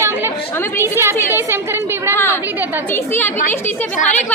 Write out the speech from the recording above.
અમે ટીસી આપી દઈશ એમ કરીને બીવડાને મોકલી દેતા. ટીસી આપી દઈશ, ટીસી આપી હરેક.